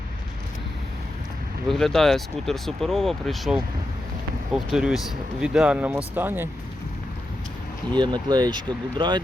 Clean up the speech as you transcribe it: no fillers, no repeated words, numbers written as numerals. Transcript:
Виглядає скутер суперово, прийшов, повторюсь, в ідеальному стані. Є наклеєчка Good.